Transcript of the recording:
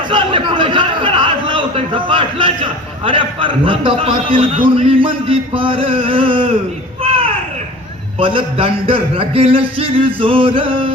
चालले कुणाच्या हात लावताय पाटलाच्या. अरे पर होता पाटील गुर्मी मंदी फार, बलदंड रगेल शिरजोर.